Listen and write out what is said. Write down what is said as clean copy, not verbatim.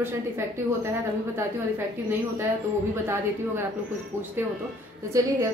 Effective होता है तभी बताती हूँ, और इफेक्टिव नहीं होता है तो वो भी बता देती हूँ अगर आप लोग कुछ पूछते हो तो। चलिए।